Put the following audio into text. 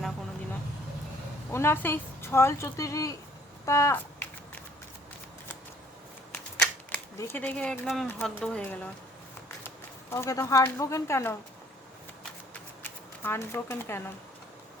না কোনোদিনও। ওনার সেই ছল চতুরিতা দেখে দেখে একদম হদ্দ হয়ে গেল। ওকে, তো হার্ট ব্রোকেন কেন? হার্ট ব্রোকেন কেন?